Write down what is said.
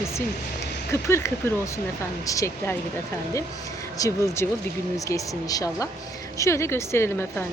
Kıpır kıpır olsun efendim, çiçekler gibi efendim. Cıvıl cıvıl bir gününüz geçsin inşallah. Şöyle gösterelim efendim.